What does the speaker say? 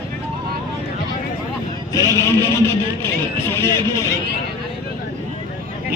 चला, ग्राउंड क्रमांक 2, सॉरी, 1 वर.